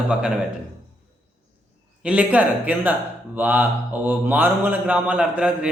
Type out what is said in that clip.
పక్కన పెట్టండి. ఈ లిక్కర్ కింద మారుమూల గ్రామాల అర్ధరాత్రి.